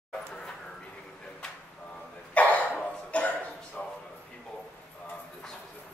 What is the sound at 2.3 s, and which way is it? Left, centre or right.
Cough, left.